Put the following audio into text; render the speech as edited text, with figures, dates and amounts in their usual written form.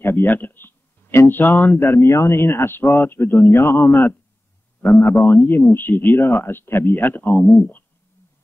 طبیعت است. انسان در میان این اصوات به دنیا آمد و مبانی موسیقی را از طبیعت آموخت.